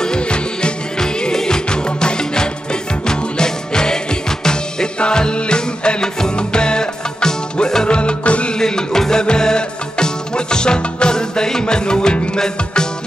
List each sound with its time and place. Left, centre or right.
0.0 s music: left
8.5 s music: centre